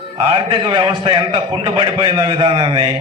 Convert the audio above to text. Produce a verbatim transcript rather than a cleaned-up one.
ఆర్థిక వ్యవస్థ ఎంత కుంటుపడిపోయిందో విధానాన్ని.